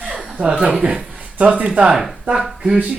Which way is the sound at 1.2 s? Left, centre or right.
Right.